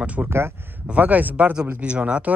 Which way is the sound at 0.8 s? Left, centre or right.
Right.